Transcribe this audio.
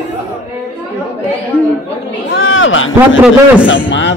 4-2.